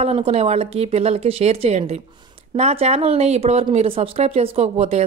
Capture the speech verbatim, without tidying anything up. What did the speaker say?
అనుకునే వాళ్ళకి, పిల్లలకి షేర్ చేయండి. నా ఛానల్ని ఇప్పటివరకు మీరు సబ్స్క్రైబ్ చేసుకోకపోతే.